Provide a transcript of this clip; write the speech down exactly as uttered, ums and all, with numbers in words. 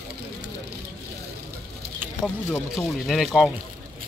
ဖတ်ဘူးဆိုတော့မဆိုးလေနည်းနည်းကောင်းတယ်။